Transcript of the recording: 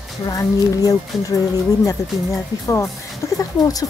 Brand newly opened really, we've never been there before. Look at that water.